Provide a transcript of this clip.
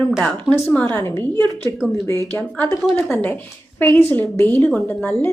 Darkness മാറാനും ഈ ഒരു ട്രിക്കും ഉപയോഗിക്കാം. അതുപോലെ തന്നെ ഫേസിൽ വെയിൽ കൊണ്ട് നല്ല